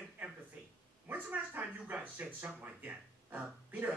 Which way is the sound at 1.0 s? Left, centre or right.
Right.